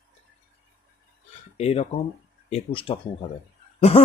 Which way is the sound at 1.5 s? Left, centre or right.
Left.